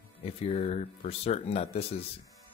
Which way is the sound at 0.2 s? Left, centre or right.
Left.